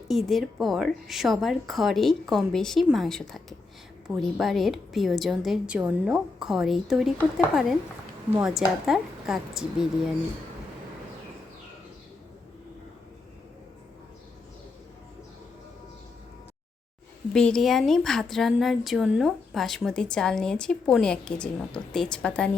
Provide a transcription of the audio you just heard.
ঈদের পর সবার ঘরেই কম বেশি মাংস থাকে। পরিবারের প্রিয়জনদের জন্য ঘরেই তৈরি করতে পারেন মজাদার কাচ্চি বিরিয়ানি। বিরিয়ানি ভাত রান্নার জন্য বাসমতি চাল নিয়েছি 0.75 কেজির মতো, তেজপাতা।